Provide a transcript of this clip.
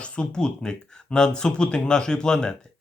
Супутник, супутник нашої планети.